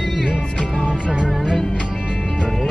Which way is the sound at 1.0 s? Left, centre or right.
Right.